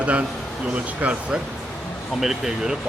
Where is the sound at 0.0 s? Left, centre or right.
Right.